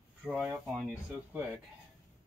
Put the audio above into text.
Dry up on you so quick.